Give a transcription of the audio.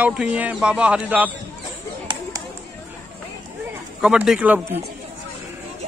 Out हुई हैं बाबा Haridas kabaddi club की।